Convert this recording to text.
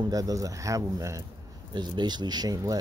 That doesn't have a man is basically shameless.